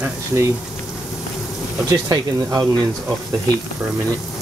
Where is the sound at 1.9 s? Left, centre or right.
Right.